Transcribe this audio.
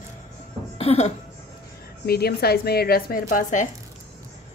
Medium size में ये dress मेरे पास है।